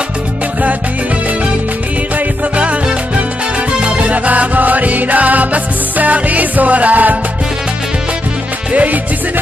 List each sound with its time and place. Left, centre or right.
2.1 s music: right
3.8 s music: right
8.7 s music: right